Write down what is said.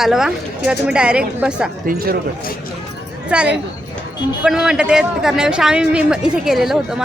चालवा किंवा तुम्ही डायरेक्ट बसा. 300 रुपये. चालेल, पण मग म्हणतात ते करण्यापेक्षा आम्ही मी इथे केलेलं होतं.